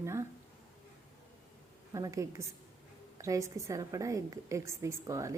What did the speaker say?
మనకి ఎగ్స్ రైస్కి సరిపడా ఎగ్స్ తీసుకోవాలి.